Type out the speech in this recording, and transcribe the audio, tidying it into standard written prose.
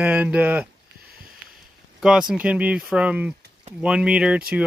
And gossan can be from 1 meter to